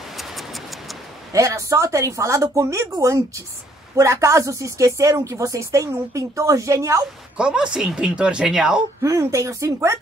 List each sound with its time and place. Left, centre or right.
0.2 s a sound: centre
1.3 s a woman's voice: right
7.3 s speech: centre
9.0 s a woman's voice: right